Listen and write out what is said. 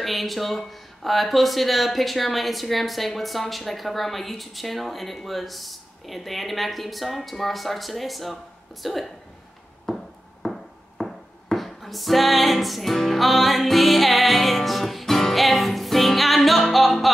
Angel. I posted a picture on my Instagram saying what song should I cover on my YouTube channel, and it was the Andi Mack theme song, Tomorrow Starts Today, so let's do it. I'm standing on the edge, and everything I know.